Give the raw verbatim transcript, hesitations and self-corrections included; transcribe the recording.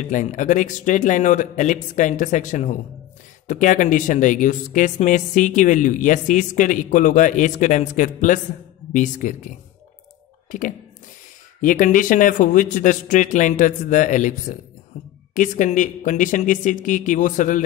Line, अगर एक straight line और एलिप्स का इंटरसेक्शन हो तो क्या कंडीशन रहेगी उस केस में? सी की वैल्यू या सी स्क्वायर इक्वल होगा a square m square plus b square के, ठीक है। ये कंडीशन है for which the straight line touch the ellipse। किस कंडीशन किस चीज़ की कि वो सरल।